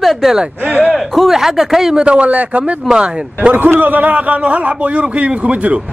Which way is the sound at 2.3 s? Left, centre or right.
Right.